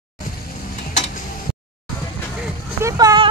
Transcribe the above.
Diba?